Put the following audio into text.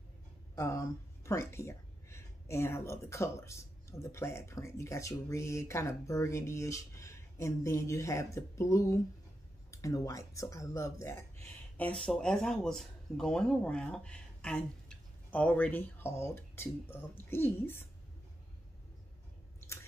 print here. And I love the colors of the plaid print. You got your red, kind of burgundy-ish, and then you have the blue and the white. So I love that. And so as I was going around, I already hauled two of these.